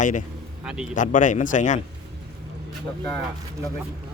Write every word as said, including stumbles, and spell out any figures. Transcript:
อยู่เด้ ตัดบ่ได้มันใส่งาน แล้วก็แล้วก็